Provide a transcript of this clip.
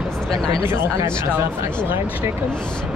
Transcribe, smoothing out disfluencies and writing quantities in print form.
Drin. Nein, das ist alles Staufläche. Reinstecken?